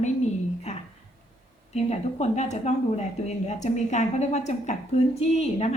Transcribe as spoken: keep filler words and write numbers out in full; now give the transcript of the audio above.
ไม่มีค่ะ เพียงแต่ทุกคนก็อาจจะต้องดูแลตัวเองหรืออาจจะมีการเขาเรียกว่าจำกัดพื้นที่นะคะ